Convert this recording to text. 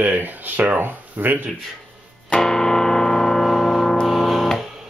Day, so vintage.